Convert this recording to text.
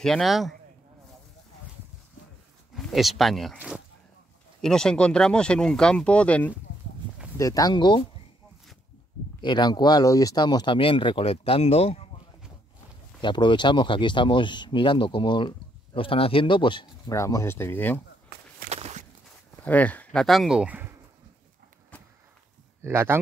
Valenciana, España. Y nos encontramos en un campo de tango, en el cual hoy estamos también recolectando, y aprovechamos que aquí estamos mirando cómo lo están haciendo, pues grabamos este vídeo. A ver, la tango. La tango.